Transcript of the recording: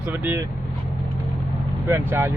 สวัสดี เพื่อนชาว